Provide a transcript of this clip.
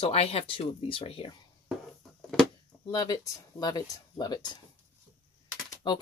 So I have two of these right here. Love it, love it, love it.